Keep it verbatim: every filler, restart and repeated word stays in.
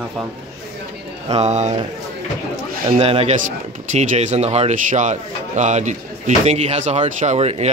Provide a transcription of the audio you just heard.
Uh, and then I guess T J's in the hardest shot. Uh, do, do you think he has a hard shot? Where, yeah.